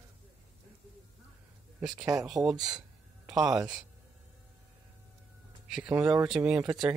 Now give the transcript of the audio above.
This cat holds paws. She comes over to me and puts her